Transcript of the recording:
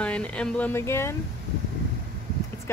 Emblem again. It's got